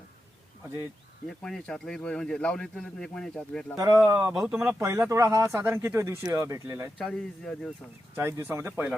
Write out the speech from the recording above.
म्हणजे एक महिन्याच्या आत लगेच, म्हणजे लावली तर एक महिन्याच्या आत भेटला. तर भाऊ, तुम्हाला पहिला तोडा हा साधारण किती दिवशी भेटलेला आहे? 40 दिवस. 40 दिवसामध्ये पहिला.